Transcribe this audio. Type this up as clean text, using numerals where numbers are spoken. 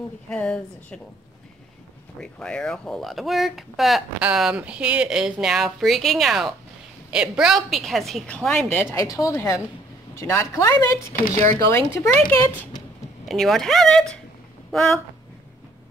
Because it shouldn't require a whole lot of work, but he is now freaking out. It broke because he climbed it. I told him, do not climb it because you're going to break it and you won't have it. Well,